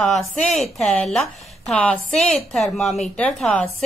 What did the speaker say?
था से थैला, था से थर्मामीटर, था से।